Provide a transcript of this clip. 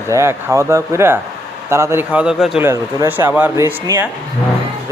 যায় খাওয়া দাওয়া করে তাড়াতাড়ি খাওয়া দাওয়া করে চলে আসবো, চলে এসে আবার রেস্ট নিয়ে।